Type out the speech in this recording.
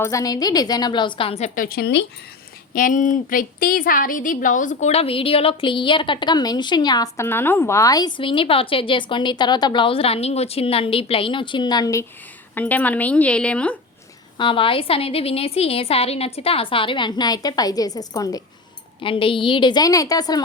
Blouse అనేది designer blouse concept వచ్చింది. And ప్రతి సారీది బ్లౌజ్ కూడా వీడియోలో క్లియర్ కట్గా మెన్షన్ చేస్తున్నాను. వాయిస్ విని పర్చేజ్ చేసుకోండి. తర్వాత బ్లౌజ్ రన్నింగ్ వచ్చిందండి, ప్లెయిన్ వచ్చిందండి అంటే మనం ఏం చేయలేము. ఆ వాయిస్ అనేది వినేసి ఏ శారీ నచ్చితే ఆ శారీ వెంటనే అయితే పై చేసేసుకోండి. అండ్ ఈ డిజైన్ అయితే అసలు.